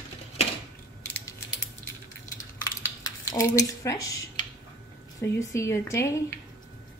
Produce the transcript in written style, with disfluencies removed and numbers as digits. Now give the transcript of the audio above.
Always fresh. So you see your day.